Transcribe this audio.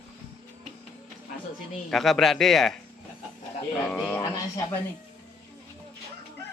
Masuk sini. Kakak beradik ya? Kakak beradik. Anak siapa nih?